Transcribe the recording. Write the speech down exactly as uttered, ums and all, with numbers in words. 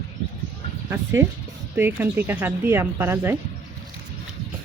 আছে, তো এখান থেকে হাত দিয়ে আম পাড়া যায়।